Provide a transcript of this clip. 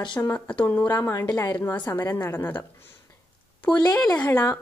വർഷം 90-ാം ആണ്ടിലായിരുന്നു ആ സമരം നടന്നത്. പുലയ ലഹള.